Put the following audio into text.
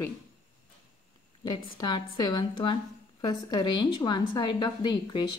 Let's start seventh one. First arrange one side of the equation.